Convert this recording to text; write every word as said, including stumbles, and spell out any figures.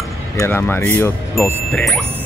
Y el amarillo, los tres.